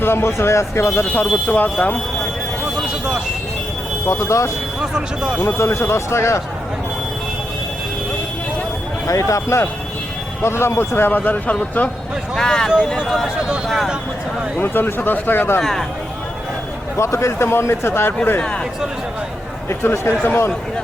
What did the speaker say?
দাম বলছে ভাই আজকে বাজারে সর্বোচ্চ দাম কত? 10? 3910 টাকা। ভাই এটা আপনার? কত দাম বলছে ভাই বাজারে সর্বোচ্চ? 3910 টাকা দাম। কত কেজিতে মন নিচ্ছে তারপরে? 41 কেজিতে মন।